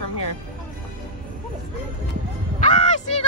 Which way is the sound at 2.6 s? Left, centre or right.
Left.